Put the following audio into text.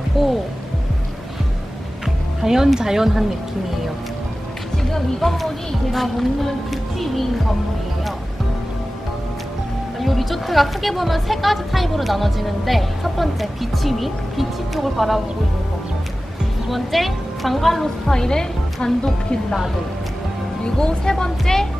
오, 자연자연한 느낌이에요. 지금 이 건물이 제가 묵는 beach wing 건물이에요. 이 리조트가 크게 보면 세 가지 타입으로 나눠지는데, 첫 번째 beach wing, beach 쪽을 바라보고 있는 건물. 두 번째 방갈로 스타일의 단독 빌라들. 그리고 세 번째.